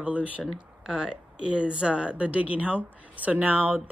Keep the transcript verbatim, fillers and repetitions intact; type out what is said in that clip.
Revolution uh, is uh, the digging hoe. So now